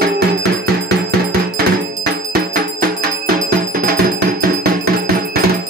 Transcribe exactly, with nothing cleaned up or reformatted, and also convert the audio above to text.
(no speech)